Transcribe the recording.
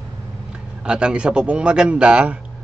At ang isa po pong maganda,